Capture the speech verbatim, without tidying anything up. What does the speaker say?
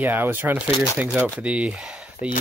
Yeah, I was trying to figure things out for the, the